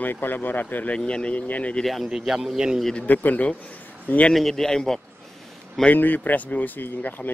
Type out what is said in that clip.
Samay collaborateur lañ, ñenn ñi di am di jàmm, ñenn ñi di dëkkandoo, ñenn ñi di ay mbokk. May nuyu presse bi aussi yi nga xam.